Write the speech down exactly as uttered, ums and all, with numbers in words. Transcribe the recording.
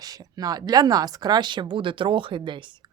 На, для нас краще буде трохи десь.